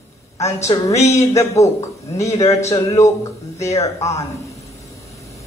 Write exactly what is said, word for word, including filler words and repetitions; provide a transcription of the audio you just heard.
And to read the book, neither to look thereon.